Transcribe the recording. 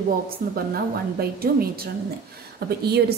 Box എന്ന് പറഞ്ഞാൽ 1/2 metre ആണെന്ന്. അപ്പോൾ ഈ ഒരു